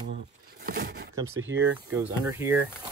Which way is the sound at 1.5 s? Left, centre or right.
Centre.